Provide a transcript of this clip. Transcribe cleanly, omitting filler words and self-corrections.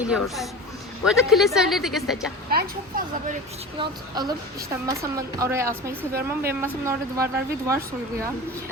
Geliyoruz. Bu arada klasörleri de göstereceğim. Ben çok fazla böyle küçük not alıp işte masamın oraya asmayı seviyorum ama benim masamın orada duvar var ve duvar soyuluyor.